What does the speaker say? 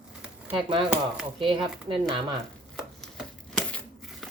แพ็คมาก็โอเคครับ แน่นหนามาก